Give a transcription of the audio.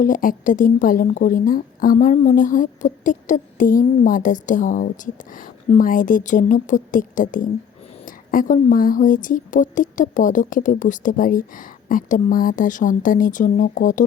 বলে একটা দিন পালন করি না। আমার মনে হয় প্রত্যেকটা দিন মাদার্স ডে হওয়া উচিত মায়েদের জন্য, প্রত্যেকটা দিন। এখন মা হয়েছি, প্রত্যেকটা পদক্ষেপে বুঝতে পারি একটা মা তার সন্তানের জন্য কত।